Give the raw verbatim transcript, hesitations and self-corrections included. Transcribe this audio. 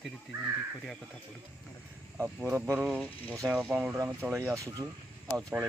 ରୀତି ଯେମିତି କରିବା କଥା କରୁଛୁ। ଆଉ ପୂର୍ବରୁ ଗୋସାଇଁ ବାପା ଅମଳରୁ ଆମେ ଚଳେଇ ଆସୁଛୁ ଆଉ ଚଳେଇ।